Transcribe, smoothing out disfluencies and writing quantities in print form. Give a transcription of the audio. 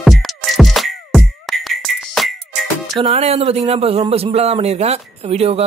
So நானே வந்து பார்த்தீங்கன்னா இப்போ ரொம்ப சிம்பிளாக தான் பண்ணியிருக்கேன். வீடியோக்காக.